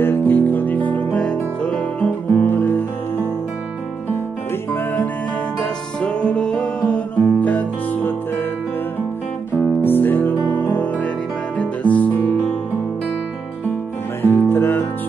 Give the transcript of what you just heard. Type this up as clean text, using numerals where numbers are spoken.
Il chicco di frumento non muore, rimane da solo, non cade sulla terra. Se non muore rimane da solo, come il tralcio.